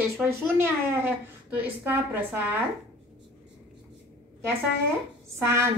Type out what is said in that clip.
शेषफल 0 आया है, तो इसका प्रसार कैसा है?